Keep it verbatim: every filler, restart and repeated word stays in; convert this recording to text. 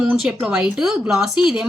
Moon shape లో white glossy, ఇదేమో.